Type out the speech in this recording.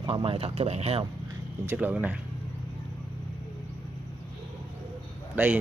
Hoa mai thật các bạn thấy không? Nhìn chất lượng nè. Đây.